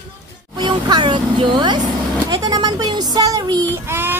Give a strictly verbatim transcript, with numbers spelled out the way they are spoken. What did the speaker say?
Po yung carrot juice. Ito naman po yung celery and